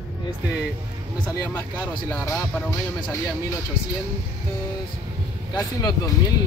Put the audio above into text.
Me salía más caro. Si la agarraba para un año me salía 1800, casi los 2000.